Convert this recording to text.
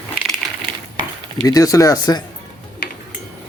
ভিতরে চলে আসছে।